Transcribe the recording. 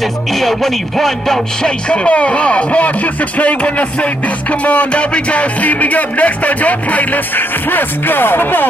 His ear when he run, don't chase him. Come on, participate when I say this. Come on, now we gon' see me up next on your playlist. Frisco. Come on.